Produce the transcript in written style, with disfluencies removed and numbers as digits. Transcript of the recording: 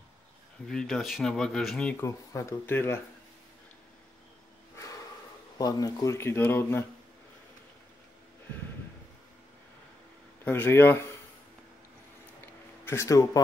Widać na bagażniku, a to tyle. Ładne kurki dorodne. Także ja przez te upały.